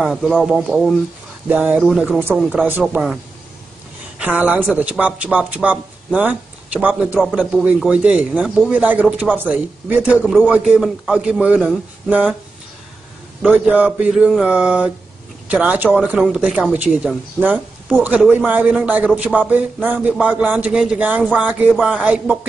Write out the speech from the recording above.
ទៅដល់បងប្អូនដែលរស់នៅក្នុងស្រុកនិងក្រៅស្រុកបាទ ហាឡើងសិតតែច្បាប់ច្បាប់ច្បាប់ណា ច្បាប់នៅទ្របផ្ដិតពួកវាអង្គុយទេណា ពួកវាដែលគោរពច្បាប់ស្អី វាធ្វើគំរូឲ្យគេមិនឲ្យគេមើលហ្នឹងណា ដូចពីរឿងចរាចរណ៍នៅក្នុងប្រទេសកម្ពុជាអញ្ចឹងណា ពួកកដួយម៉ែវានឹងដែលគោរពច្បាប់ទេណា វាបើកឡានចងេងចងាងវ៉ាគេវ៉ាឯងបុក។